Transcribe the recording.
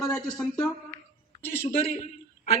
संप्रदायाचे संत जी सुधरी आणि.